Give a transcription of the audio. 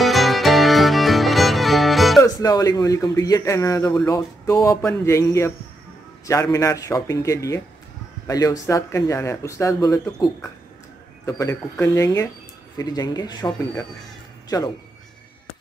अस्सलाम वालेकुम, welcome to yet another vlog. तो अपन जाएंगे अब चार मीनार शॉपिंग के लिए। पहले उस्ताद कन जाना है, उस्ताद बोले तो कुक, तो पहले कुक कन जाएंगे, फिर जाएंगे शॉपिंग करने। चलो।